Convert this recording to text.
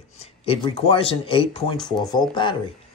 It requires an 8.4 volt battery.